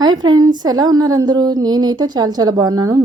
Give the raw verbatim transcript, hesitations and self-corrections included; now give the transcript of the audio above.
Hi friends, ఎలా ఉన్నారు అందరూ? నేనైతే చాలా చాలా బాగున్నాను.